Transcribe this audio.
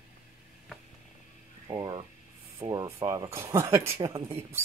Or 4 or 5 o'clock on the